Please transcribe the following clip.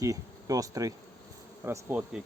Пестрый расплод.